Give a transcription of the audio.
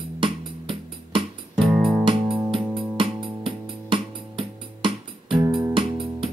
(no speech)